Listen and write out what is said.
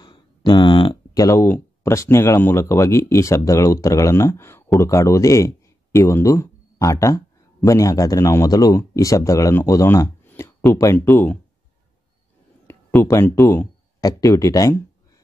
ಕೆಲವು ಪ್ರಶ್ನೆಗಳ ಮೂಲಕವಾಗಿ ಈ ಶಬ್ದಗಳ ಉತ್ತರಗಳನ್ನು ಹುಡುಕಾಡುವುದೇ ಈ ಒಂದು ಆಟ. ಬನ್ನಿ, ಹಾಗಾದರೆ ನಾವು ಮೊದಲು ಈ ಶಬ್ದಗಳನ್ನು ಓದೋಣ. 2.2 2.2 activity time.